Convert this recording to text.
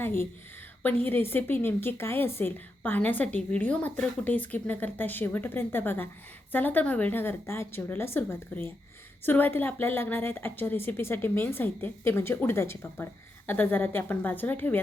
नाही, पण ही रेसिपी नेमकी काय असेल पाहण्यासाठी व्हिडिओ मात्र कुठेही स्किप न करता शेवटपर्यंत बघा. चला तर मग वेळ न करता आजच्या व्हिडिओला सुरुवात करूया. सुरुवातीला आपल्याला लागणार आहेत आजच्या रेसिपीसाठी मेन साहित्य, ते म्हणजे उडदाचे पापड. आता जरा ते आपण बाजूला ठेवूयात.